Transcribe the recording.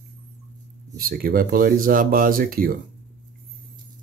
Isso aqui vai polarizar a base aqui, ó.